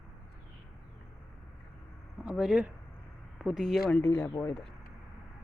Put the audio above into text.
അവർ പുതിയ വണ്ടിയിലാണ് പോയത്.